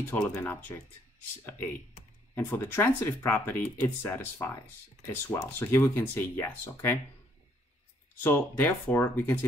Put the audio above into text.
Taller than object A. And for the transitive property, it satisfies as well. So here we can say yes, okay? So therefore, we can say